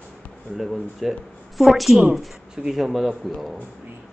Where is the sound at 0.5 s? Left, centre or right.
Centre.